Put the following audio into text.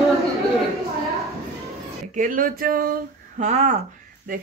କେଲୁଛୁ, ହଁ।